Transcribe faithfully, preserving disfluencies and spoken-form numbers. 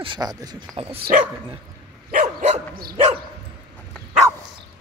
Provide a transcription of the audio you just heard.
Palhaçada, a gente fala sério, né?